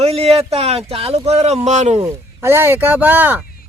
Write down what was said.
જોઈ લઈએ તાન, ચાલુ કરો રમવાનું. અલ્યા એકાબા.